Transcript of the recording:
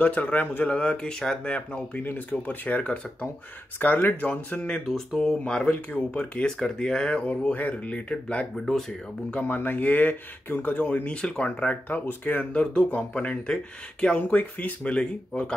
चल रहा है, मुझे लगा कि शायद मैं अपना ओपिनियन इसके ऊपर शेयर कर सकता हूँ। स्कारलेट जॉनसन ने दोस्तों मार्वल के ऊपर केस कर दिया है और वो है related black window से। अब उनका मानना ये है कि उनका जो इनिशियल कॉन्ट्रैक्ट था उसके अंदर दो कंपोनेंट थे कि उनको एक फ़ीस मिलेगी और